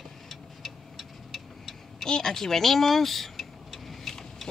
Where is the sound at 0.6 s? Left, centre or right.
Centre.